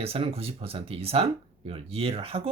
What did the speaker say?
90% 이상 이걸 이해를 하고.